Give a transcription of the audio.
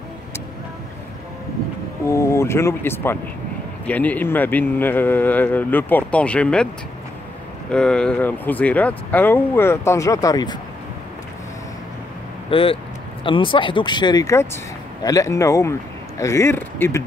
والجنوب الاسباني، يعني اما بين le port Tanger Med الخزيرات أو طنجة طريفه. ننصح دوك الشركات على انهم غير.